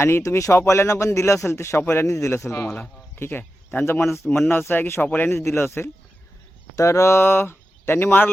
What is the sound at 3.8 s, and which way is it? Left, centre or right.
Speech, left.